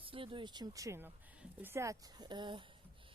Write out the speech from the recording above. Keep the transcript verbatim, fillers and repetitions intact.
Слідуючим чином. Взяти е,